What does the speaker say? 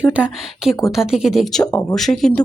ভিডিওটা কে কোথা থেকে দেখছো অবশ্যই কিন্তু।